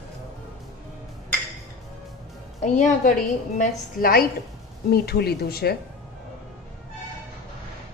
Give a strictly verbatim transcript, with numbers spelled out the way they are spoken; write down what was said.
અહીંયા આગળ મેં સ્લાઇટ મીઠું લીધું છે.